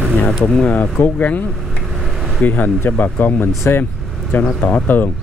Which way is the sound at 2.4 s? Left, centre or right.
Left.